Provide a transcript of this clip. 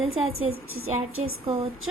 Add చేసుకోవచ్చు.